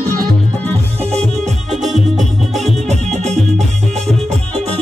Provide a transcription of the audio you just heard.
(no speech)